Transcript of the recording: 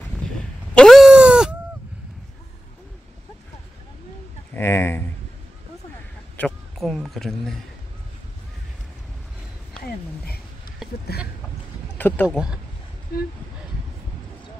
어! 예. 조금 그렇네. 하였는데. 텄다고? 응.